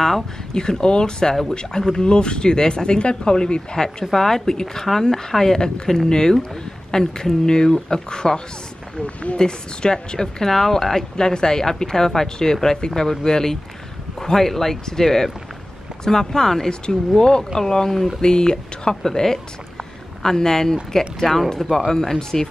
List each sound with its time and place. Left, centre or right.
0.6 s speech: left
4.0 s speech: centre
5.3 s speech: centre
9.0 s speech: left
9.4 s speech: left
10.5 s speech: centre
18.2 s speech: left